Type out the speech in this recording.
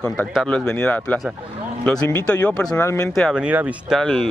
Contactarlo es venir a la plaza. Los invito yo personalmente a venir a visitar el